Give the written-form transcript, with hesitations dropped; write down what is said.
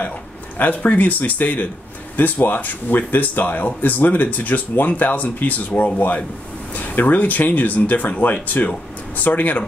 As previously stated, this watch with this dial is limited to just 1,000 pieces worldwide. It really changes in different light too, starting at a